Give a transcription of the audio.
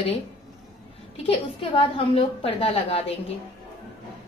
ठीक है, उसके बाद हम लोग पर्दा लगा देंगे।